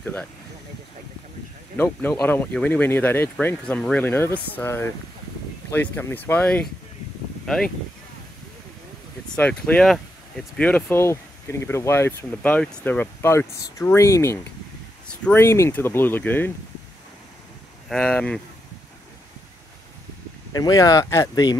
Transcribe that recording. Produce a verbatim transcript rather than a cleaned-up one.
Look at that. Nope, nope, I don't want you anywhere near that edge, Bren, because I'm really nervous. So please come this way. Hey, it's so clear. It's beautiful. Getting a bit of waves from the boats. There are boats streaming, streaming to the Blue Lagoon. Um, and we are at the